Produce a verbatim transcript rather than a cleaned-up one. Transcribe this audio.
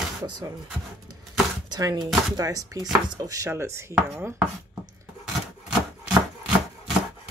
Got some tiny diced pieces of shallots here.